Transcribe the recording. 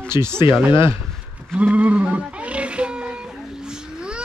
Chỉ xỉa lên nè.